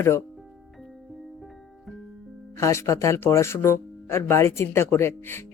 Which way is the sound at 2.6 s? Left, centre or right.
Left.